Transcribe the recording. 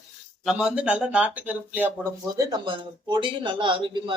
நம்ம வந்து நல்லா நாட்டு கருவேப்பிலையா போடும்போது நம்ம பொடியும் நல்லா ஆரோக்கியமா.